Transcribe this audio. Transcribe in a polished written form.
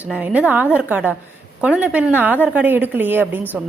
சொன்னேன். என்னது ஆதார் கார்டா? குழந்தை பேரில் நான் ஆதார் கார்டே எடுக்கலையே அப்படின்னு சொன்னேன்.